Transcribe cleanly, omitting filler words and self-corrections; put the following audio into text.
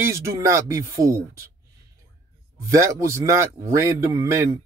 Please do not be fooled. That was not random men.